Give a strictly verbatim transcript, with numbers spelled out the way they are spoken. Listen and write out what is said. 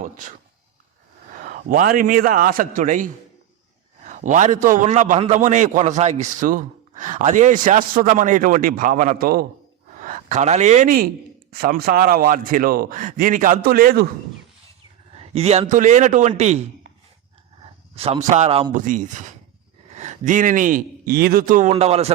వచ్చు. వారి మీద ఆసక్తుడై వారితో ఉన్న బంధమునే కొనసాగిస్తూ అదే శాశ్వతమనేటువంటి భావనతో కడలేని సంసార వార్ధిలో, దీనికి అంతు లేదు, ఇది అంతులేనటువంటి సంసారాంబుది ఇది, దీనిని ఈదుతూ ఉండవలసిన.